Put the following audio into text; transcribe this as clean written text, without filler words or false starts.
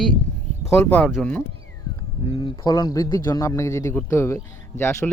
ফল পাওয়ার জন্য, ফলন বৃদ্ধির জন্য আপনাকে যেটি করতে হবে যে আসলে।